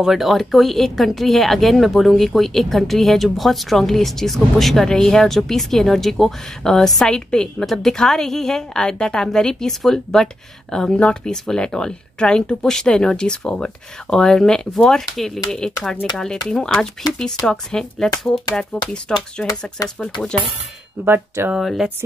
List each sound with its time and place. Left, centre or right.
0.0 s speech: centre
7.6 s speech: centre
21.0 s speech: right
21.5 s speech: centre